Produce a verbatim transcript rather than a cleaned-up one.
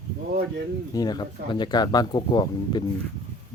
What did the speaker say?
โอ้เย็น นี่นะครับ บรรยากาศบ้านกกอกมันเป็น